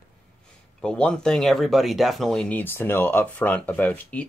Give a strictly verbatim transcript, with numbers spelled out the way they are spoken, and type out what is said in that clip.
But one thing everybody definitely needs to know up front about